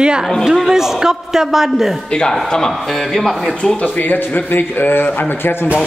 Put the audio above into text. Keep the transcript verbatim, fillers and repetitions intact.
Ja, du bist Kopf der Bande. Egal, tamam. Äh, wir machen jetzt so, dass wir jetzt wirklich äh, einmal Kerzen raus.